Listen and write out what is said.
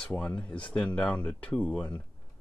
One is thinned down to 2, and